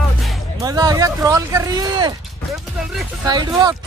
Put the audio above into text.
मजा आ गया, क्रॉल कर रही है ये साइड वॉक।